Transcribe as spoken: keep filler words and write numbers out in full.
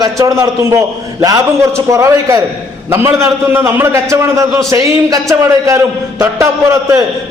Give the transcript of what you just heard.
കച്ചവടം നടത്തുമ്പോൾ ലാഭം കുറച്ച് കുറവേക്കാരും. നമ്മൾ നടത്തുന്ന നമ്മൾ കച്ചവടം നടത്തുന്ന സെയിം കച്ചവടക്കാരും തൊട്ടപ്പുറത്ത്.